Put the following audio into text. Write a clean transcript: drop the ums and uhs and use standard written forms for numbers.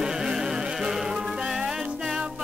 There's never